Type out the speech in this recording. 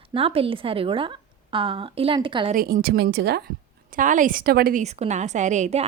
నా పెళ్లి శారీ కూడా ఇలాంటి కలరే ఇంచుమించుగా. చాలా ఇష్టపడి తీసుకున్న ఆ శారీ అయితే.